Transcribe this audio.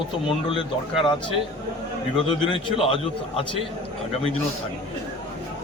মণ্ডলের দরকার আছে, বিগত দিনে ছিল, আজও আছে, আগামী দিনও থাকবে।